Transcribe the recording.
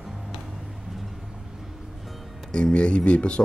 MRV, pessoal.